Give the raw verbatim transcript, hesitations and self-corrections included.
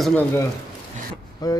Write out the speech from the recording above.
Som ändrar.